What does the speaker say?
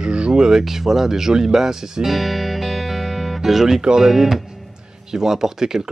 Je joue avec, voilà, des jolies basses ici, des jolis cordes à vide qui vont apporter quelque